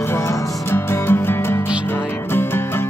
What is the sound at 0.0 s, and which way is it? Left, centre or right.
Music, left.